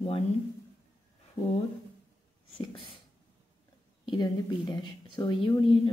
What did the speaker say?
1 4 6. இது வந்து B dash. So union.